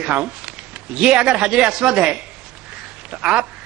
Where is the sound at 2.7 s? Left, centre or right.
Centre.